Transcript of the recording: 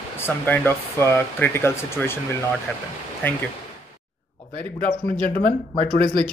Some kind of critical situation will not happen. Thank you. A very good afternoon, gentlemen. My today's lecture.